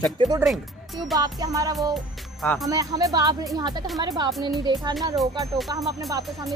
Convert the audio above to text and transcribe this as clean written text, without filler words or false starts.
सकते तो ड्रिंक। क्यों बाप के हमारा वो हाँ। हमें बाप, यहाँ तक हमारे बाप ने नहीं देखा ना रोका टोका, हम अपने बाप के सामने।